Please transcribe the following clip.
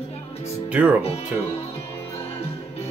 It's durable too.